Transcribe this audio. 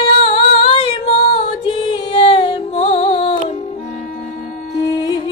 মজিয়ে মন কি।